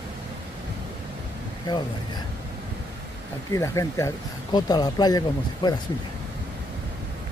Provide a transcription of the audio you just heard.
Qué barbaridad. Aquí la gente acota la playa como si fuera suya.